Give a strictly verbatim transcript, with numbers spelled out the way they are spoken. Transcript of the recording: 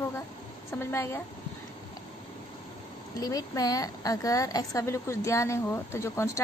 होगा। समझ में आ गया? लिमिट में अगर x का वैल्यू कुछ दिया नहीं हो तो जो कांस्टेंट।